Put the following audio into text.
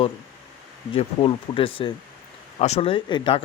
যে ফুল ফুটেছে। আসলে এই ঢাকা।